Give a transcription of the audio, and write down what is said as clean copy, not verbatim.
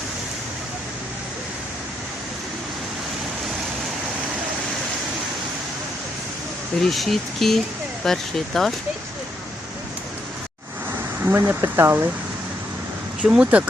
Решітки, перший етаж. Мене питали, чому так.